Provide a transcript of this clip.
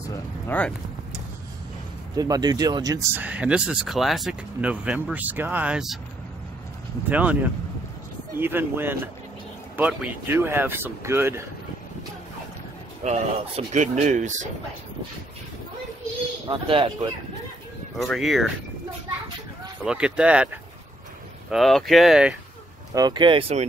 So, all right. Did my due diligence, and this is classic November skies. I'm telling you, even when, but we do have some good news. Not that, but over here. Look at that. Okay. Okay, so we